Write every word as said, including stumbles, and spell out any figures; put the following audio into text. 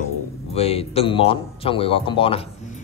Về từng món trong cái gói combo này.